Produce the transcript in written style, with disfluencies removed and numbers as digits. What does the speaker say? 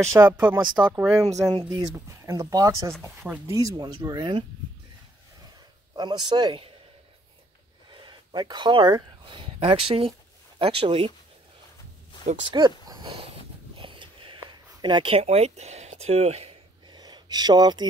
Shop put my stock rims in the boxes where these ones were in. I must say, my car actually looks good, and I can't wait to show off these.